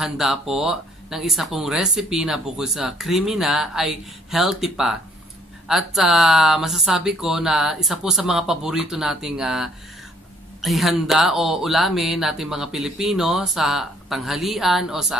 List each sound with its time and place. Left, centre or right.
0.0 s speech: centre